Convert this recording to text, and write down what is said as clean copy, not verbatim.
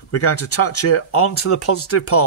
We're going to touch it onto the positive pole.